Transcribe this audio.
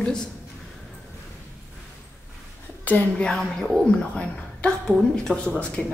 Ist. Denn wir haben hier oben noch einen Dachboden. Ich glaube, sowas kennt